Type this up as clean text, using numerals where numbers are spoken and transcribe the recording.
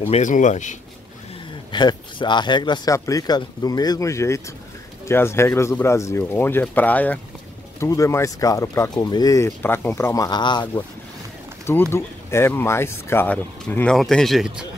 O mesmo lanche. A regra se aplica do mesmo jeito que as regras do Brasil. Onde é praia, tudo é mais caro pra comer, pra comprar uma água, tudo é mais caro, não tem jeito.